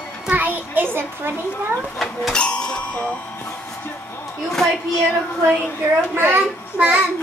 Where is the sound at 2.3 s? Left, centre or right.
Centre.